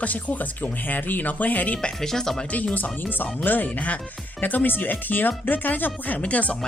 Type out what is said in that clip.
ก็ใช้คู่กับสกิลของแฮร์รี่เนาะเพื่อแฮร์รี่แปะ treasure 2ใบจะ heal 2ยิง2เลยนะฮะ แล้วก็มีสกิล active ครับด้วยการที่จับคู่แข่งไม่เกิน2ใบ